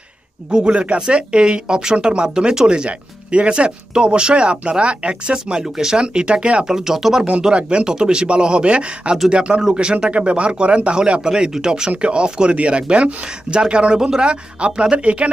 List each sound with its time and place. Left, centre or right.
0.5 s speech: right
5.6 s speech: centre
5.9 s speech: right
6.6 s speech: centre
7.8 s speech: right
11.1 s speech: right
12.0 s speech: right